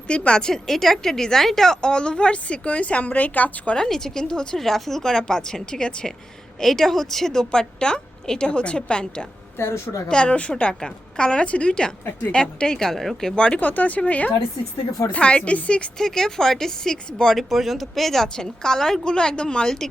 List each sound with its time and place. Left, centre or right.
0.1 s a woman's voice: left
0.7 s a woman's voice: centre; by 3.8 s left
3.8 s a woman's voice: centre
9.6 s a woman's voice: left
10.1 s a woman's voice: left
11.4 s a woman's voice: left; by 13.3 s centre
13.3 s a woman's voice: left
13.6 s speech: left
15.1 s a woman's voice: left
16.0 s a woman's voice: centre
17.3 s a woman's voice: centre
19.0 s a woman's voice: left
19.6 s a woman's voice: centre